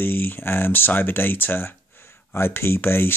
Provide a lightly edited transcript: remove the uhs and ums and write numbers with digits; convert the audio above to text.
The CyberData IP-based